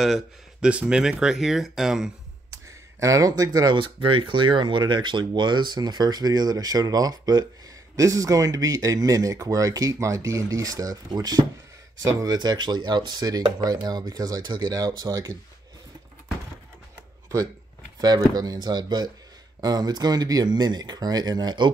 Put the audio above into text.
This Mimic right here. And I don't think that I was very clear on what it actually was in the first video that I showed it off, but this is going to be a Mimic where I keep my D&D stuff, which some of it's actually out sitting right now because I took it out so I could put fabric on the inside. But it's going to be a Mimic, right? And I